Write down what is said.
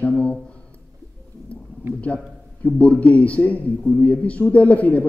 Diciamo, già più borghese in cui lui è vissuto, e alla fine poi